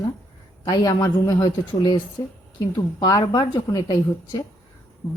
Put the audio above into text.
না, তাই আমার রুমে হয়তো চলে এসছে। কিন্তু বারবার যখন এটাই হচ্ছে,